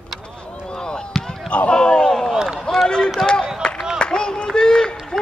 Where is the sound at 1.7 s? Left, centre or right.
Left.